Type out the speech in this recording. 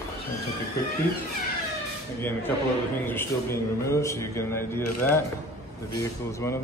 So take a quick peek. Again, a couple other things are still being removed, so you get an idea of that. The vehicle is one of them.